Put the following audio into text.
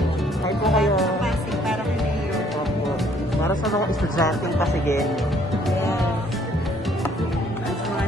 Hi po kayo. Pasig para kay Mayor. Opo. Para sa mga estudyanteng Pasigueño. Yes. Para sa mga